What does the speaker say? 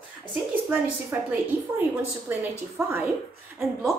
I think his plan is if I play e4, he wants to play knight e5 and block.